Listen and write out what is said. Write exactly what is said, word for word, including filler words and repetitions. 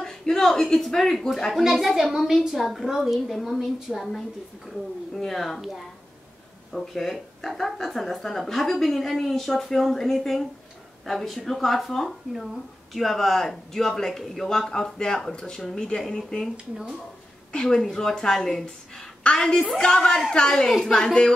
You know, it, it's very good at least. Unajua the moment you are growing, the moment your mind is growing. Yeah. Yeah. Okay. That, that that's understandable. Have you been in any short films, anything that we should look out for? No. Do you have a do you have like your work out there on social media, anything? No. Eh, when raw talent. Undiscovered talent, man. They.